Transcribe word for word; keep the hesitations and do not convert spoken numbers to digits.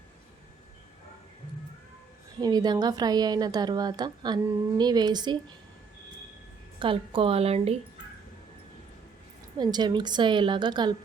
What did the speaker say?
ఈ విధంగా ఫ్రై అయిన తర్వాత అన్నీ వేసి కలుపుకోవాలండి. మంచిగా మిక్స్ అయ్యేలాగా కలుపు.